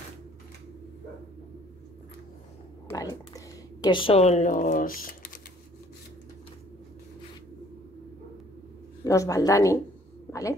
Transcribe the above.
¿Vale? Que son los Valdani, ¿vale?